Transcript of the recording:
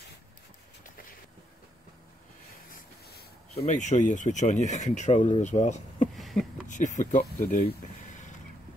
So make sure you switch on your controller as well, which you forgot to do.